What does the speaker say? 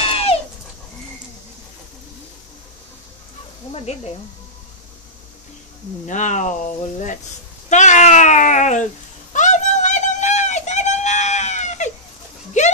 Oh, my baby. Now, let's start! Oh no, I don't like! I don't like! Get